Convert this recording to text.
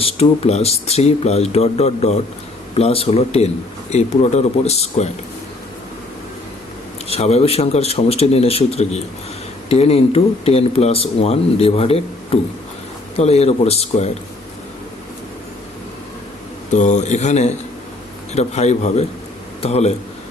2 plus 3 plus dot dot dot plus হলো 10, এই পুরোটার উপর স্কোয়ার। স্বাভাবিক সংখ্যার সমষ্টি নির্ণয় সূত্র কি? 10 into 10 plus 1 divided 2, তাহলে এর ওপর স্কোয়ার। তো এখানে এটা 5 হবে, তাহলে।